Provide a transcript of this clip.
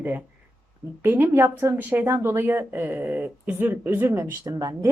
Benim yaptığım bir şeyden dolayı üzülmemiştim ben.